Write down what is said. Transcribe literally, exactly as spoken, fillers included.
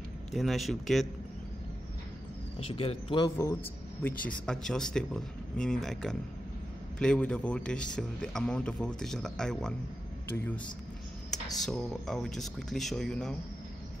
Then I should get I should get a twelve volts, which is adjustable, meaning I can play with the voltage till the amount of voltage that I want to use. So I will just quickly show you now.